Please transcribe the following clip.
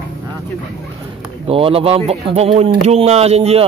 Oh, la pamonjung na, janji ya.